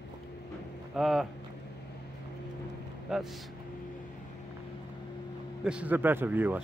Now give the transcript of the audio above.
This is a better view, I